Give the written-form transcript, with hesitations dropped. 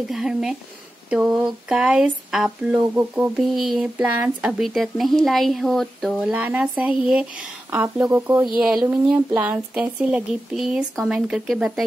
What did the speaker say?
घर में। तो गाइस, आप लोगों को भी ये प्लांट्स अभी तक नहीं लाई हो तो लाना चाहिए। आप लोगों को ये एल्यूमिनियम प्लांट्स कैसी लगी प्लीज़ कमेंट करके बताइए।